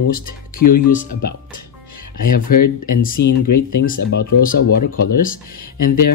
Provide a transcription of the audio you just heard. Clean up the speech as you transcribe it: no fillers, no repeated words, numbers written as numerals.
Most curious about. I have heard and seen great things about Rosa watercolors and their